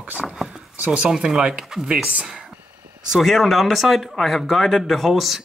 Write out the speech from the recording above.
So something like this. So here on the underside, I have guided the hose.